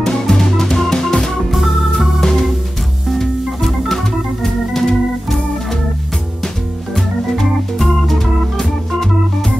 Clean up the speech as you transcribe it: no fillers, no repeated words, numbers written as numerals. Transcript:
(no speech)